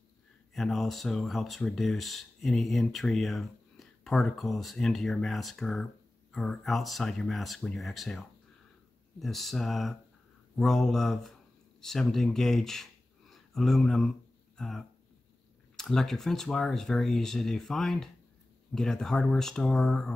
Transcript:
and also helps reduce any entry of particles into your mask or outside your mask when you exhale. This roll of 17 gauge aluminum electric fence wire is very easy to find. You can get it at the hardware store.